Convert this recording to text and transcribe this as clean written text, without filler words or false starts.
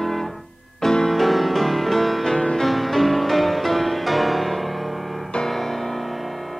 (no speech)